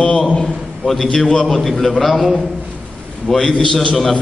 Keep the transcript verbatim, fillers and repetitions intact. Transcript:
Ότι και εγώ από την πλευρά μου βοήθησα στο να